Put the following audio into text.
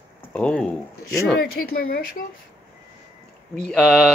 Oh, Should I take my mask off?